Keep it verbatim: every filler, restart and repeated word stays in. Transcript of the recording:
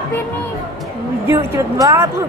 Ini lucu, cepet banget lu.